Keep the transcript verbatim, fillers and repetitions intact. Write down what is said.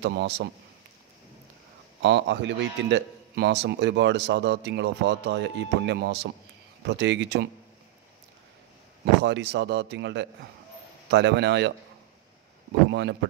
മാസം, ആ അഹ്ലുബൈത്തിന്റെ മാസം, ഒരുപാട് സാദാത്യങ്ങൾ വഫാത്തായ ഈ പുണ്യമാസം, പ്രത്യേകിച്ചും ബുഖാരി സാദാത്യങ്ങളുടെ തലവനായ ബഹുമാനപ്പെട്ട.